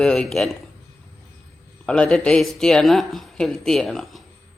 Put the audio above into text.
ഉപയോഗിക്കാൻ. വളരെ ടേസ്റ്റിയാണ്, ഹെൽത്തിയാണ്.